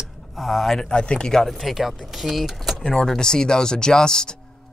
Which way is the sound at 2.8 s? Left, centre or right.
Centre.